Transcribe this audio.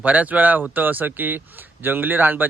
बऱ्याच वेळा होतं असं की जंगली रानभाज्या.